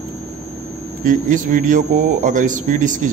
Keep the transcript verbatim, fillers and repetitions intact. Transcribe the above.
कि इस वीडियो को अगर स्पीड इसकी।